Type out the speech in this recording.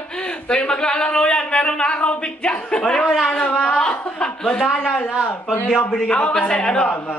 Tuwing maglalaro yan, meron nakakupit dyan. Wala, wala naman. Madala lang. Pag di ako binigyan ng pera Ako kasi, ano, ni Mama.